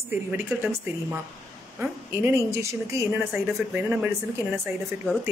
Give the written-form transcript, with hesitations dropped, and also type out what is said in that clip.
தெரியும், medical terms தெரியுமா? என்னென்ன இன்ஜெக்ஷனுக்கு என்னென்ன சைடு எஃபெக்ட், என்னென்ன மெடிசனுக்கு என்னென்ன சைடு எஃபெக்ட் வரும்.